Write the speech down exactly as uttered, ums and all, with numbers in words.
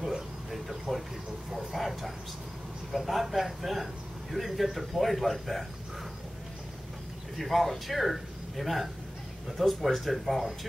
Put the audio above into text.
It. They deploy people four or five times. But not back then. You didn't get deployed like that. If you volunteered, amen. But those boys didn't volunteer.